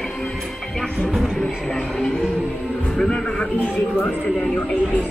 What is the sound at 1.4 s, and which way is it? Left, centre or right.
A man's voice, centre.